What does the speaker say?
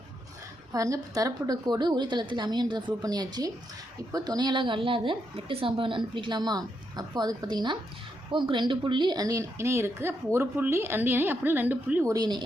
பாருங்கள், இப்போ தரப்பட்ட கோடு ஒரே தளத்தில் அமையுன்றதை ப்ரூவ் பண்ணியாச்சு. இப்போ துணை அலகு அல்லாத வெட்டு சமன்பாடு கண்டுபிடிக்கலாமா? அப்போ அதுக்கு பார்த்தீங்கன்னா, இப்போ நமக்கு 2 புள்ளி 2 இணை இருக்குது. அப்போ 1 புள்ளி 2 இணை, அப்படின்னு 2 புள்ளி 1 இணை.